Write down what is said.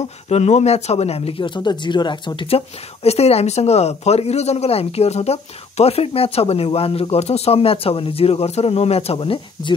र no match छ भने हामीले के गर्छौँ त 0 राख्छौँ, ठिक छ। यस्तै गरी हामीसँग फर इरोजनको लागि हामी के गर्छौँ त पर्फेक्ट म्याच छ भने 1 गर्छौँ, सम म्याच छ भने 0 गर्छौँ र नो म्याच छ भने 0।